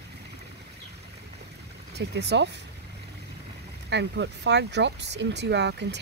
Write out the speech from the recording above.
Take this off and put 5 drops into our container.